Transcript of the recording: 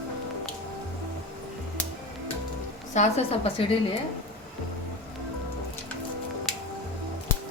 ಸಾಸಿವೆ ಸ್ವಲ್ಪ ಸಿಡಿಲಿ.